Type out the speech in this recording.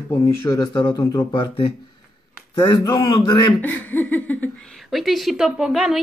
Pomișor ăsta luat într-o parte. Stai, domnul drept! Uite și toboganul.